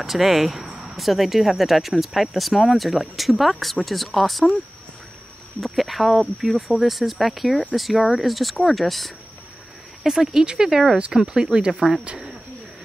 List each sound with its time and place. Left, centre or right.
0.0 s speech: centre
5.6 s speech: centre
10.0 s speech: centre